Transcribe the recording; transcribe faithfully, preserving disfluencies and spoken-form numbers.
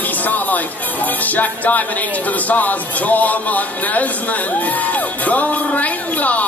Starlight, Jack Diamond, Agent of the Stars, Jorma Nesman, The Wrangler.